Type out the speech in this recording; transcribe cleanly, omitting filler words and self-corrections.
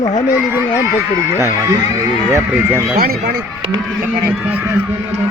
કાંઈ વાંધો નહીં, એ રેફરી ધ્યાન રાખશે. પાણી.